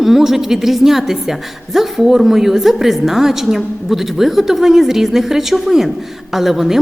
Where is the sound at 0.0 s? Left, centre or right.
Centre.